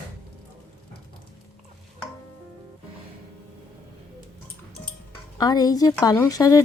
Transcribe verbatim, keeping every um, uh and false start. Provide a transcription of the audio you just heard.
আর এই যে পালং শাকের।